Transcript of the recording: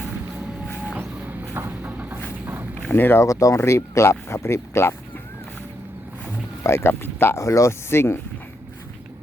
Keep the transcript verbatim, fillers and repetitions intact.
อันนี้เราก็ต้องรีบกลับครับรีบกลับ ไปกับพิตะฮโลซิ่ง